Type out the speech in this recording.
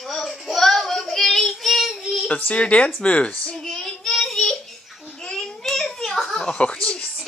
Whoa, whoa, I'm getting dizzy. Let's see your dance moves. I'm getting dizzy. I'm getting dizzy. Oh, jeez.